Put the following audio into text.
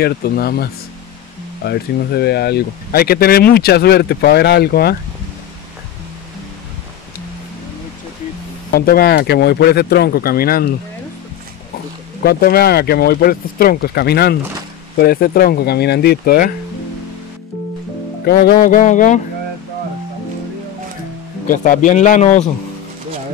Nada más. A ver si no se ve algo. Hay que tener mucha suerte para ver algo, ¿ah? ¿Cuánto me dan a que me voy por ese tronco caminando? ¿Cuánto me dan a que me voy por estos troncos caminando? Por este tronco caminandito, ¿eh? ¿Cómo? Que está bien lanoso.